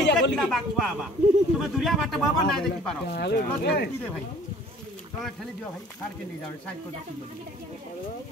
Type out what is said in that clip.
ପିଲା ବାଘ ଛୁଆ ହେବା। ତୁମେ ଦୁରିଆ ବାଟ ବାବା ନାଇଁ ଦେଖିପାର। ଦେ ଭାଇ, ତମେ ଠେଲି ଦିଅ ଭାଇ, ସାଇଡ୍ କେ ନେଇଯାଅ, ସାଇଡ୍ କରି ରଖିଦିଅ।